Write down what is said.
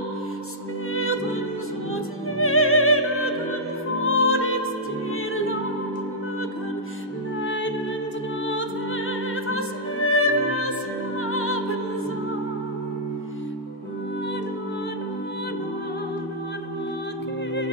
Speelden zo het lelijken voor het teer lammeken, luidend dat het als nu wel slapen zal. Na, na, na, na, na, na.